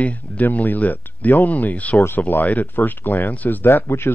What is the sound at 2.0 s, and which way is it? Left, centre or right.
Speech, left.